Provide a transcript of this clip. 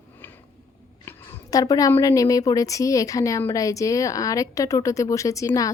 তারপরে আমরা নেমে পড়েছি। এখানে আমরা এই যে আরেকটা টোটোতে বসেছি, না।